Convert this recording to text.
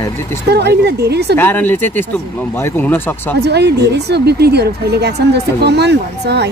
चाहिँ त्यस्तो तर अहिले त धेरै जसो कारणले चाहिँ त्यस्तो भएको हुनसक्छ। हजुर, अहिले धेरै जसो विकृतिहरू फैलेका छन्, जस्तै कमन भन्छ।